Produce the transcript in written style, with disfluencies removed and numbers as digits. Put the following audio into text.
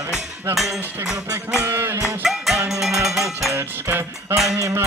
Na wyjście grupek nie licz, ani na wycieczkę, ani.